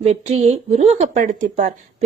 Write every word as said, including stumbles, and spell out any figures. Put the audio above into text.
வெற்றியை உருவகப்படுத்திப்பார்.